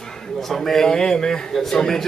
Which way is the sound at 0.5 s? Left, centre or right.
Centre.